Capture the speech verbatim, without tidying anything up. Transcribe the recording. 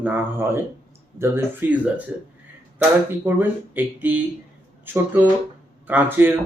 না হয়, যাদের ফ্রিজ আছে, তারা কি করবেন, একটি ছোট কাঁচের।